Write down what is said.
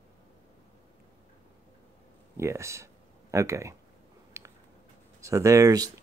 Yes. Okay. So there's